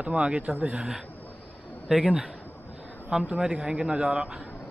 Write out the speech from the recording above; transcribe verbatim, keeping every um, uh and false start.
आत्मा आगे चलते जा रहा है, लेकिन हम तुम्हें दिखाएंगे नज़ारा।